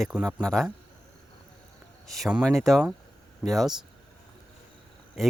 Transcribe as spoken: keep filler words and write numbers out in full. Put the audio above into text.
দেখুন আপনারা সম্মানিত ভিউয়ার্স। এই।